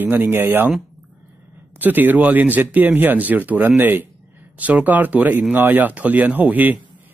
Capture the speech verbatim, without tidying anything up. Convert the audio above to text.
Ani ngei ang. Chuti rualin Z P M hian zir tur an nei. Sarkar tura in ngaia tholian ho hi.